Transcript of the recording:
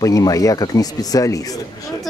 Понимаю, я как не специалист.